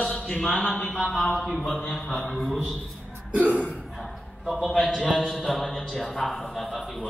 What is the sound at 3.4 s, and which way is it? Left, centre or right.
Speech, right.